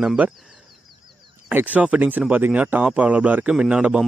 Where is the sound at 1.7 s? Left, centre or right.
Right.